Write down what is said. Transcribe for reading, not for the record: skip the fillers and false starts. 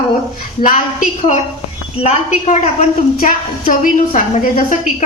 आहोत लाल तिखट. लाल तिखट आपण तुमच्या चवीनुसार, म्हणजे जसं तिखट.